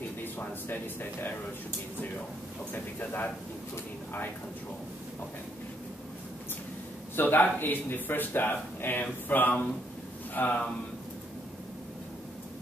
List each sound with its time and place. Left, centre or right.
0.2 s speech: left
2.7 s speech: left
7.2 s speech: left